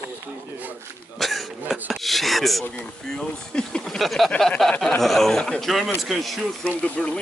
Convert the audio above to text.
Shit. Uh-oh. Germans can shoot from the Berlin.